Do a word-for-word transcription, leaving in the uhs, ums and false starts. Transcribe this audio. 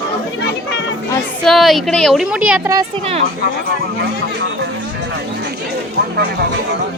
असं इकडे एवढी मोठी यात्रा असते का?